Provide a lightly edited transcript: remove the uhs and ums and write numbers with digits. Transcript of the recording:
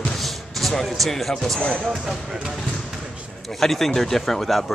Just want to continue to help us win. How do you think they're different without